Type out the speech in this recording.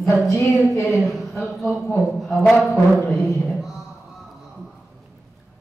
जंजीर के हलकों को हवा खोल रही है।